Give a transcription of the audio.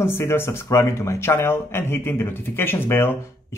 Consider subscribing to my channel and hitting the notifications bell.